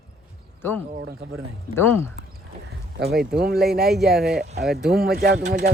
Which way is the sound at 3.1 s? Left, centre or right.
Right.